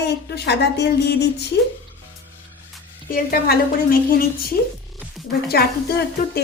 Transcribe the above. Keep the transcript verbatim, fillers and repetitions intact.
একটু সাদা তেল দিয়ে দিচ্ছি। তেলটা ভালো করে মেখে নিচ্ছি। এবার চাটুতেও একটু তেল।